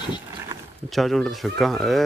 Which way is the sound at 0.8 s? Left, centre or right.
Centre.